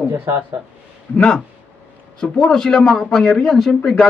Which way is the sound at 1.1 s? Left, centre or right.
Centre.